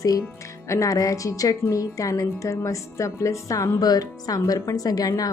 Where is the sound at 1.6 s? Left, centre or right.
Left.